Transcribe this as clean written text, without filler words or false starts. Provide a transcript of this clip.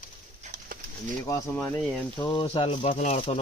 మీకోసమని ఎంతో సార్లు బతలాడుతున్నాం.